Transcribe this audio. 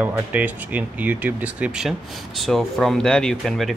Attached in YouTube description, so from there you can verify.